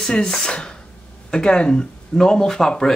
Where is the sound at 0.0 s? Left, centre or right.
Centre.